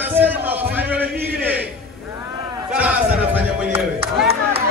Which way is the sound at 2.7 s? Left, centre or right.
Centre.